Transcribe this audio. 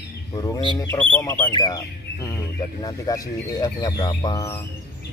Burung ini perform apa enggak. Gitu. Jadi nanti kasih EF-nya berapa.